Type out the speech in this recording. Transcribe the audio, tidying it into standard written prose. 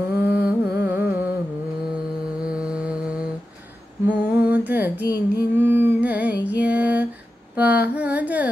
ಮೋದದಿ ನಿನ್ನಯ ಪಾದ.